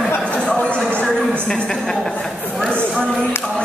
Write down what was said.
Was just always exerting this mystical force on me, calling.